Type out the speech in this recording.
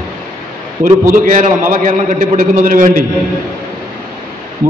ഒരു പുതു കേരളം, നവകേരളം കെട്ടിപ്പടുക്കുന്നതിന് വേണ്ടി.